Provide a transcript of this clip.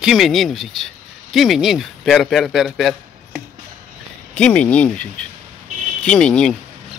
Que menino, gente. Que menino. Pera, pera, pera, pera. Que menino, gente. Que menino.